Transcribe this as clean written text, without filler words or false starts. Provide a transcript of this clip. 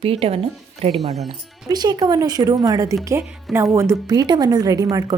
ಪೀಠವನ್ನು ready ಮಾಡೋಣ. ಅಭಿಷೇಕವನ್ನು ಶುರು ಮಾಡೋದಕ್ಕೆ ನಾವು ಒಂದು ಪೀಠವನ್ನು ರೆಡಿ.